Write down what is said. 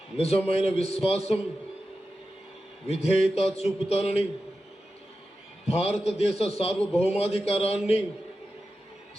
నిజమైన విశ్వాసం, విధేయత చూపుతానని, భారతదేశ సార్వభౌమాధికారాన్ని,